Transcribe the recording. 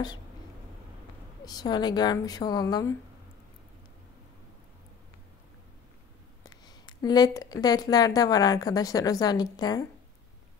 Şöyle görmüş olalım. LED'lerde var arkadaşlar özellikle.